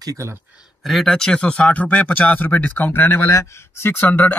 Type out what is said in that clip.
Colour. Rate है 660 रुपए, 50 रुपए डिस्काउंट रहने वाला है। 600।